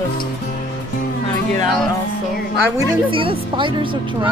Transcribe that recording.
Trying to get out also. We didn't see the spiders or tarantulas.